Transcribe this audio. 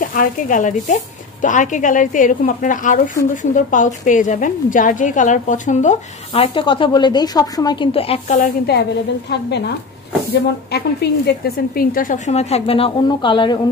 আরকে গ্যালারিতে। তো আরকে গ্যালারিতে এরকম আপনারা আরও সুন্দর সুন্দর পাউচ পেয়ে যাবেন, যার যেই কালার পছন্দ। আরেকটা কথা বলে দেই, সবসময় কিন্তু এক কালার কিন্তু অ্যাভেলেবেল থাকবে না। যেমন এখন পিঙ্ক দেখতেছেন, পিঙ্কটা সবসময় থাকবে না, অন্য কালারে অন্য।